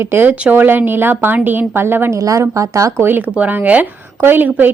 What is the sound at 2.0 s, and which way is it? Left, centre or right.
Speech, right.